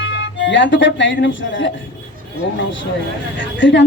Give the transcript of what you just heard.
ఎంత కొట్టిన 5 నిమిషాలు. ఓం నమః శివాయ.